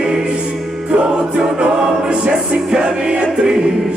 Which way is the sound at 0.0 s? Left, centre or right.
Right.